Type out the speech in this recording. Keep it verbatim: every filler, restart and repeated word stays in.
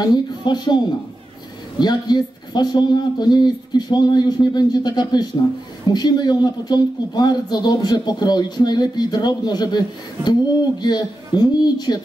A nie kwaszona. Jak jest kwaszona, to nie jest kiszona, już nie będzie taka pyszna. Musimy ją na początku bardzo dobrze pokroić, najlepiej drobno, żeby długie nicie.